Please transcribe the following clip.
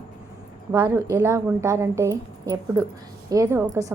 వారు ఎలా ఉంటారంటే ఎప్పుడు ఏదో ఒక.